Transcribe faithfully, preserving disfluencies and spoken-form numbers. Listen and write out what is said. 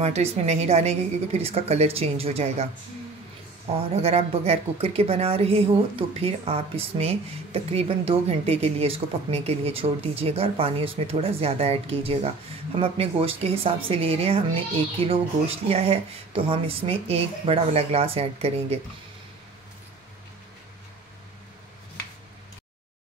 टमाटर इसमें नहीं डालेंगे क्योंकि फिर इसका कलर चेंज हो जाएगा। और अगर आप बगैर कुकर के बना रहे हो तो फिर आप इसमें तकरीबन दो घंटे के लिए इसको पकने के लिए छोड़ दीजिएगा और पानी उसमें थोड़ा ज़्यादा ऐड कीजिएगा। हम अपने गोश्त के हिसाब से ले रहे हैं, हमने एक किलो गोश्त लिया है तो हम इसमें एक बड़ा वाला ग्लास ऐड करेंगे।